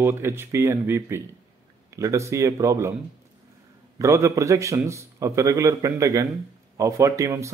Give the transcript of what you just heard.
Both HP and VP. Let us see a problem. Draw the projections of a regular pentagon of 40 mm.